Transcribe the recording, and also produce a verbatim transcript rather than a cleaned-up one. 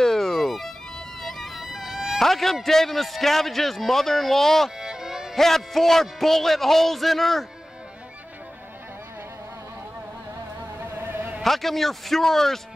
How come David Miscavige's mother-in-law had four bullet holes in her? How come your Fuhrer's